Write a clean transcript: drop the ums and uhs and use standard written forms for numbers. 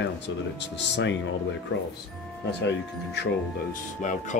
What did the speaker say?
So that it's the same all the way across. That's how you can control those loud